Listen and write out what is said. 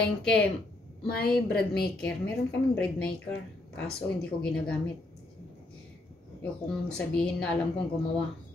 Palengke, may bread maker. Meron kaming bread maker. Kaso hindi ko ginagamit. Yung kung sabihin na alam kong gumawa.